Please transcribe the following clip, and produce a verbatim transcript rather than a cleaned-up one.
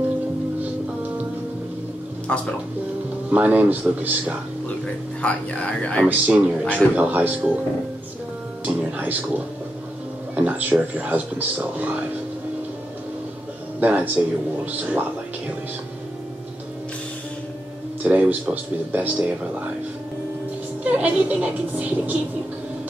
Hospital. My name is Lucas Scott. Luke, hi, yeah, I, I, I'm a senior at Tree Hill High School. Senior in high school. I'm not sure if your husband's still alive. Then I'd say your world is a lot like Kaylee's. Today was supposed to be the best day of her life. Is there anything I can say to keep you?